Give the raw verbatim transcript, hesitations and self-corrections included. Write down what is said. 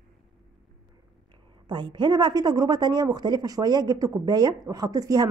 طيب هنا بقى في تجربة تانية مختلفة شوية، جبت كوباية وحطيت فيها.